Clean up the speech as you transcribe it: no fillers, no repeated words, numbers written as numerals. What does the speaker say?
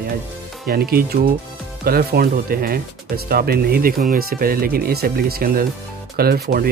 यानी कि जो कलर फॉन्ट होते हैं, वैसे तो आपने नहीं देखे होंगे इससे पहले, लेकिन इस एप्लीकेशन के अंदर कलर फॉन्ट भी।